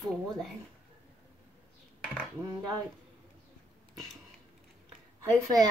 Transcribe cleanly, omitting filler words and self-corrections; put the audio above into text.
4 then. And hopefully.